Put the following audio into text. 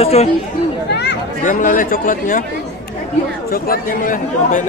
Cuy. Dia meleleh coklatnya. Coklatnya meleleh.